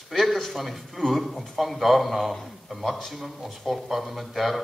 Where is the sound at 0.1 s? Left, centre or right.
Centre.